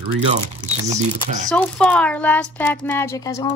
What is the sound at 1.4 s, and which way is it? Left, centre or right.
Speech, centre.